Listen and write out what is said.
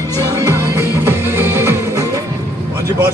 हाँ जी।